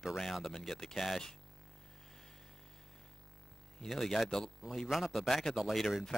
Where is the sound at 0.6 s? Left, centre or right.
Centre.